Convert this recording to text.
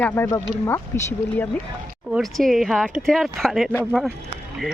জামাইবাবুর মা, পিসি বলি আমি, করছে এই হাঁটতে আর পারে না মা।